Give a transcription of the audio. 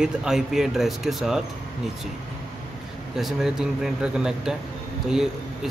With IP address के साथ नीचे। जैसे मेरे 3 प्रिंटर कनेक्ट हैं तो ये।